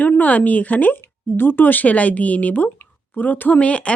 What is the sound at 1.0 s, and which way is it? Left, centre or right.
Speech, left.